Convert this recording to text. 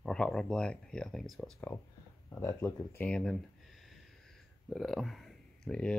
Or Hot Rod Black. Yeah, I think it's what it's called. I'd have to look at the can and, but yeah.